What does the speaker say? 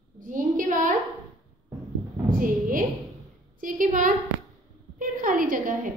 Gym के बाद जे, जे के बाद फिर खाली जगह है।